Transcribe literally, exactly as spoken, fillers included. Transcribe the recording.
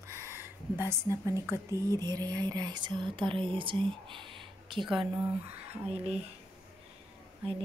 बास्ना पनि कति धेरै आइरहेको छ, तर यो चाहिँ के गर्नु अहिले अहिले।